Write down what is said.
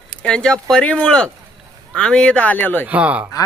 यांच्या परीमुळं आम्ही इथं आलेलो आहे. हा.